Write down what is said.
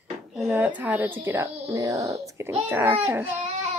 I know it's harder to get up now, it's getting darker.